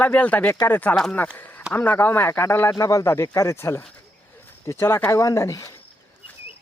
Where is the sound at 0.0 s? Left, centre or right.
Left.